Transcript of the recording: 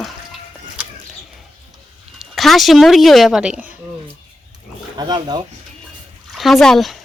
খাসি মুরগি হয়ে পারে। হাজাল দাও। হাজাল।